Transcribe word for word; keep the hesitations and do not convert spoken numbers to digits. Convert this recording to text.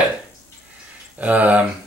Um,